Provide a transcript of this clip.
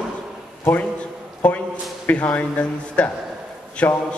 Point, point, behind and step. Charles.